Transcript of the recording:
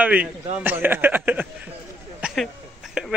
भी। एकदम बढ़िया।